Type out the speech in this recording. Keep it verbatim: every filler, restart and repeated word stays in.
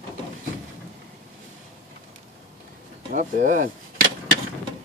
Not bad.